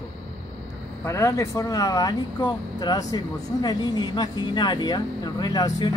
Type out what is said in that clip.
Para darle forma de abanico, tracemos una línea imaginaria en relación